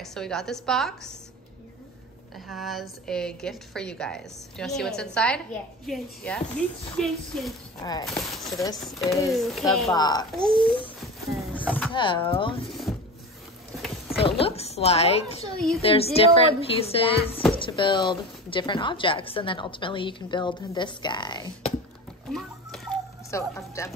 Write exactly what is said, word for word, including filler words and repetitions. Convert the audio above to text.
So we got this box. It has a gift for you guys. Do you wanna see what's inside? Yes. Yes. Yes? Yes, yes, yes. All right, so this is Okay. the box. So, so it looks like So you can there's different pieces to build different objects, and then ultimately you can build this guy. So I'm done.